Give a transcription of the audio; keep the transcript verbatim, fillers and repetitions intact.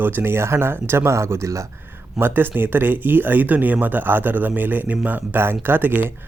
ಯೋಜನೆಯ ಹಣ ಜಮಾ ಆಗೋದಿಲ್ಲ. ಮತ್ತು ಸ್ನೇಹಿತರೆ, ಈ ಐದು ನಿಯಮದ ಆಧಾರದ ಮೇಲೆ ನಿಮ್ಮ ಬ್ಯಾಂಕ್ ಖಾತೆಗೆ.